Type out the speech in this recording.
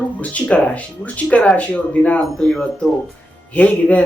ವೃಶ್ಚಿಕ ರಾಶಿ. ವೃಶ್ಚಿಕ ರಾಶಿಯವ್ರ ದಿನ ಅಂತೂ ಇವತ್ತು ಹೇಗಿದೆ?